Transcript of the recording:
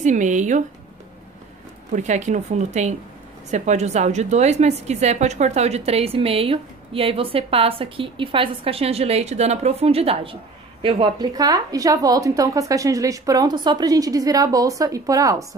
3,5, porque aqui no fundo tem, você pode usar o de 2, mas se quiser pode cortar o de 3,5, e aí você passa aqui e faz as caixinhas de leite dando a profundidade. Eu vou aplicar e já volto então com as caixinhas de leite prontas, só pra gente desvirar a bolsa e pôr a alça.